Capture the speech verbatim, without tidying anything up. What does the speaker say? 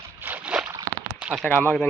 अशा कामाक.